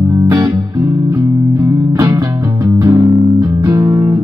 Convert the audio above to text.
(no speech)